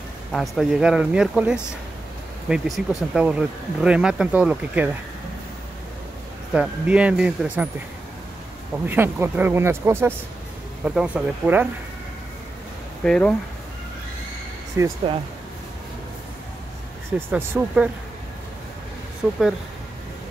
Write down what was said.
Hasta llegar al miércoles, 25 centavos, rematan todo lo que queda. Está bien, bien interesante. Hoy encontré algunas cosas. Ahorita vamos a depurar. Pero sí está súper, súper.